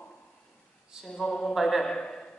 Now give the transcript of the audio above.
心臓の問題で。